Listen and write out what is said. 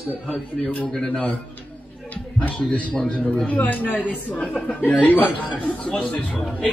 That hopefully you're all going to know. Actually, this one's an original. You won't know this one. Yeah, you won't know. What's this one?